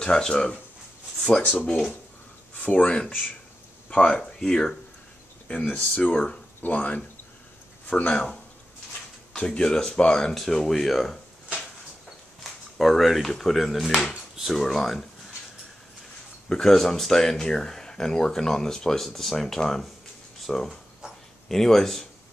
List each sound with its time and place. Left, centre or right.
0.0 s speech: centre
2.6 s speech: left
4.2 s speech: centre
5.5 s speech: left
9.4 s speech: centre
10.3 s speech: centre
12.7 s speech: centre
16.4 s speech: centre